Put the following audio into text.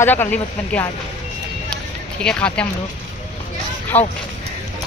ताज़ा कर ली बचपन की आज। ठीक है, खाते हैं हम लोग, खाओ।